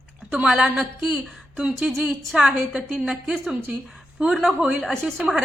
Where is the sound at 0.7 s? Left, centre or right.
Centre.